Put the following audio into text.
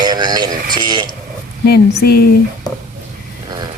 นเน้นสี่ เน้นสี่